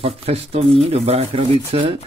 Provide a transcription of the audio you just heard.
Fakt festovní, dobrá krabice.